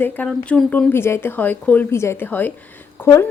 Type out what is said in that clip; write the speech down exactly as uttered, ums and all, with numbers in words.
কারণ চুন টুন ভিজাইতে হয়, খোল ভিজাইতে হয়। খোল।